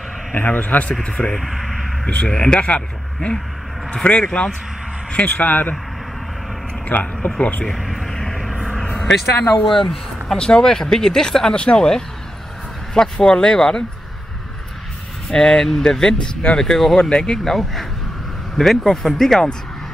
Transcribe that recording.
En hij was hartstikke tevreden. Dus, en daar gaat het om. Hè? Tevreden klant, geen schade. Klaar, opgelost weer. Wij staan nu aan de snelweg, een beetje dichter aan de snelweg. Vlak voor Leeuwarden. En de wind, nou dat kun je wel horen denk ik. Nou, de wind komt van die kant.